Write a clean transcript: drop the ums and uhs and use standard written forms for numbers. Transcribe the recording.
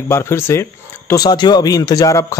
एक बार फिर से। तो साथियों, अभी इंतज़ार अब।